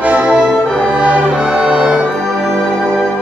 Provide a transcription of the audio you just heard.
(no speech)